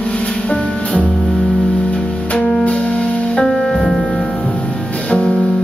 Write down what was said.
(no speech)